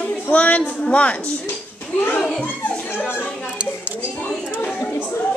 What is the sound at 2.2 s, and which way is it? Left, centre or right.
Speech, centre.